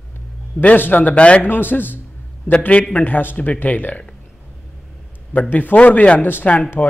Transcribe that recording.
Based on the diagnosis, the treatment has to be tailored. But before we understand